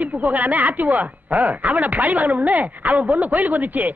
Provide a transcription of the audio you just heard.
போகிறானே RTO, அவனை பழி வாங்கணும்னு அவன் பொண்ணு கோயிலுக்கு வந்துச்சு.